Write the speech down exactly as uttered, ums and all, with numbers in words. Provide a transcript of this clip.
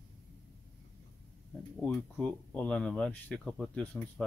Yani uyku olanı var. İşte kapatıyorsunuz.